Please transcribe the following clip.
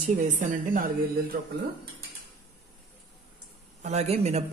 వేసానండి 4 వెల్లుల్లి రొప్పలు. అలాగే మినప్పు.